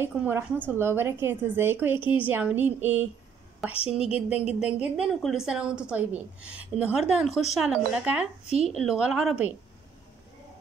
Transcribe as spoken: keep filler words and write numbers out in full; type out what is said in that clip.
عليكم ورحمة الله وبركاته. ازيكم يا كيجي، عاملين إيه؟ وحشني جدا جدا جدا، وكل سنة وأنتم طيبين. النهاردة هنخش على مراجعة في اللغة العربية.